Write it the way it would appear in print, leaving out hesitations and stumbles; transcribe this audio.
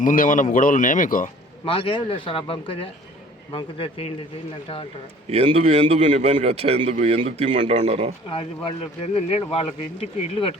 ముందు ఏమన్నా గొడవలు ఉన్నాయా మీకు? మాకేం లేదు సార్, ఆ బంకుదే తీయండి తీయండి అంటా అంటారు. ఎందుకు నీ పైన ఖర్చు ఎందుకు తీయమంటా ఉన్నారు? అది వాళ్ళు నీళ్ళు వాళ్ళకి ఇంటికి ఇల్లు కట్టుకో.